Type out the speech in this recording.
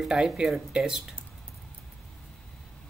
Type here test.